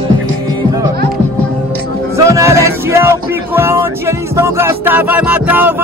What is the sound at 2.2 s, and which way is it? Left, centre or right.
Music, centre.